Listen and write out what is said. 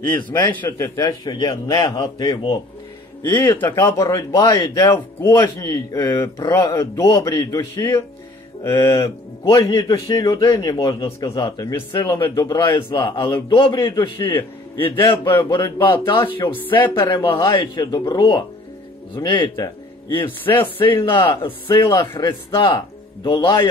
І зменшити те, що є негативом. І така боротьба йде в кожній добрій душі, в кожній душі людині, можна сказати, між силами добра і зла. Але в добрій душі йде боротьба та, що все перемагаюче добро, розумієте? І все сильна сила Христа долає.